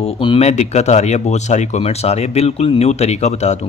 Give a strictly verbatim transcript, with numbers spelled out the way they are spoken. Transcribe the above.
उनमें दिक्कत आ रही है, बहुत सारी कमेंट्स आ रही है। बिल्कुल न्यू तरीका बता दूंगा।